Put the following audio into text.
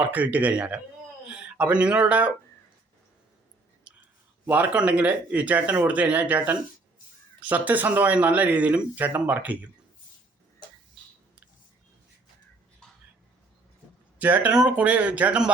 Work കിട്ടിക്കഴിഞ്ഞാൽ. അപ്പം നിങ്ങളുടെ വർക്കുണ്ടെങ്കിൽ ഈ ചേട്ടന് കൊടുത്തു കഴിഞ്ഞാൽ ചേട്ടൻ സത്യസന്ധമായി നല്ല രീതിയിലും ചേട്ടൻ വർക്ക് ചെയ്യും. ചേട്ടനോട് കൂടി ചേട്ടൻ.